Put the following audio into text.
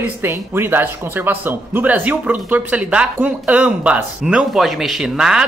Eles têm unidades de conservação. No Brasil, o produtor precisa lidar com ambas. Não pode mexer na